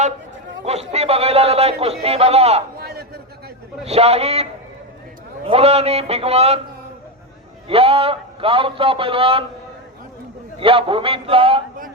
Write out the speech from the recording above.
कुस्ती बघायला आलेला आहे. कुस्ती बघा. शाहीद मुलानी भिगवण या गावचा पैलवान, या भूमीतला.